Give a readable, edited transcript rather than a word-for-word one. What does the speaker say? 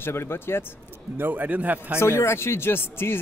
HWBot yet? No, I didn't have time. So you're actually just teasing.